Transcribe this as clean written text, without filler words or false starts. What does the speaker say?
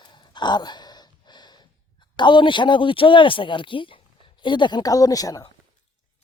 আর কালো নিশানাগুলি চলে গেছে আর কি। এই যে দেখেন কালো নিশানা।